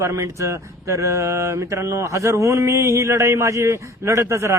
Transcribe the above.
डिपार्टमेंटचं. तर मित्रांनो, हजर होऊन मी ही लढाई माझी लढतच राहणार.